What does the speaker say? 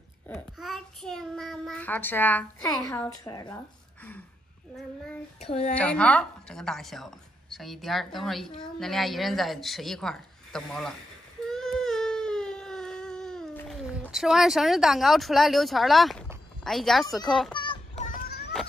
嗯，好吃，妈妈。好吃啊！太好吃了。妈妈，正好这个大小，剩一点儿，等会儿恁俩一人再吃一块儿，都没了。吃完生日蛋糕出来溜圈了，啊，一家四口。